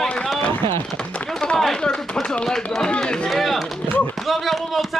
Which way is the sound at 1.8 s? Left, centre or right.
Left.